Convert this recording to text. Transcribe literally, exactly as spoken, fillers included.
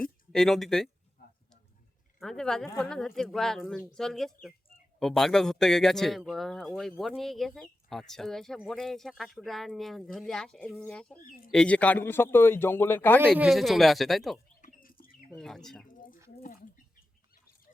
এই নদীতে? আমাদের বাজার ফোন ধরতে বার- মানে চল গেছে তো। ও বাগদা ধরতে গেছে? হ্যাঁ, ব- ওই বোট নিয়ে গেছে। আচ্ছা। ওই এসে বোটে এসে কাঠকুটা নিয়ে ধরলে আসে, নিয়ে আসে। এই যে কাঠগুলো সব তো ওই জঙ্গলের কাঠ, এই হ্যাঁ, হ্যাঁ, ভেসে চলে আসে, তাই তো? হ্যাঁ। আচ্ছা।